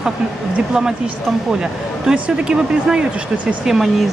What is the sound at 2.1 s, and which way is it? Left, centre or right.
Speech, centre.